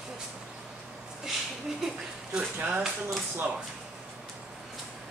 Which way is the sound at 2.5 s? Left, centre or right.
Right.